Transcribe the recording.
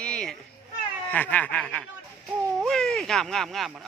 โอ้ย งามงามงาม